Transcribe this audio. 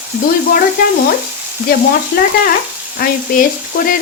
2 বড় চামচ যে মশলাটা আমি পেস্ট করে।